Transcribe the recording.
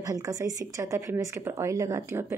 हल्का सा ही सिक जाता है, फिर मैं इसके ऊपर ऑयल लगाती हूँ और फिर।